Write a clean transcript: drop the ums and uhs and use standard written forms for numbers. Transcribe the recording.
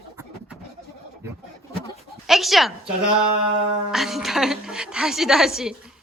액션! 짜잔. 아니, 다시 다시.